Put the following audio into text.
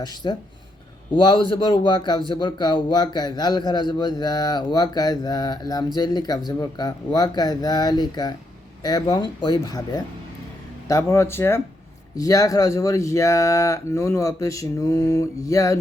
আসছে। ওয়াও জবর ওয়া, কাফ জবর কা, ওয়া কা, জাল খারা জবর জা, ওয়া কা জা, লাম জেল্লি কাফ জবর কা, ওয়া কাযালিকা, এবং ওইভাবে। তারপর হচ্ছে ইয়া খারা জবর ইয়া, নুন ওয়া পেশ নু, ইয়া।